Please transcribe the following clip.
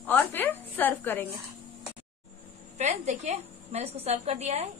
और फिर सर्व करेंगे। फ्रेंड्स देखिए मैंने इसको सर्व कर दिया है।